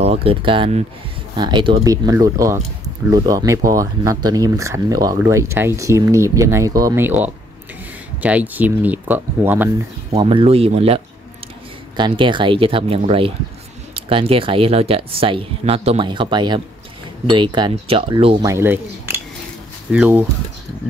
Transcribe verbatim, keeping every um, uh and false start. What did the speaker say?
เกิดการไอตัวบิดมันหลุดออก หลุดออกไม่พอน็อตตัวนี้มันขันไม่ออกด้วย ใช้คีมหนีบยังไงก็ไม่ออก ใช้คีมหนีบก็หัวมันหัวมันลุ่ยหมดแล้ว การแก้ไขจะทำอย่างไร การแก้ไขเราจะใส่น็อตตัวใหม่เข้าไปครับ โดยการเจาะรูใหม่เลย รู